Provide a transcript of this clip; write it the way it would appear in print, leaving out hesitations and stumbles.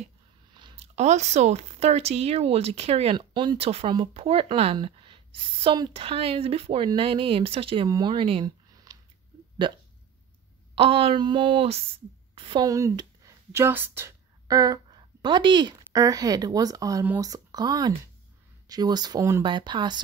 Also, 30-year-old Kerry-Ann Hunter from Portland, sometimes before 9 a.m. Saturday morning, the almost found just her body. Her head was almost gone. She was found by passers.